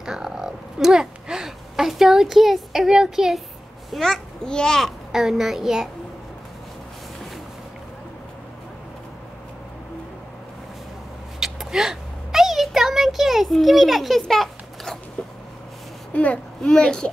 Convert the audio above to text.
Oh, I stole a kiss, a real kiss. Not yet. Oh, not yet. Oh, you stole my kiss. Give me that kiss back. No, my kiss.